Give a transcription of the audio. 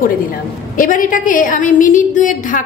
করে দিলাম। এবার এটাকে আমি মিনিট দুয়েক ঢাকা।